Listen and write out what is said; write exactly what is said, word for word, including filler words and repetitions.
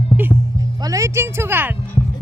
বলো, eating sugar.